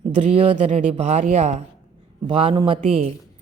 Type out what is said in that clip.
దుర్యోధనుడి భార్య భానుమతి.